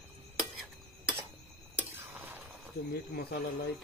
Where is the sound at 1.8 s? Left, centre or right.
Right.